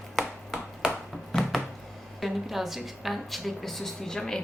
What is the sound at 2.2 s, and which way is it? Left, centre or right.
A woman's voice, centre.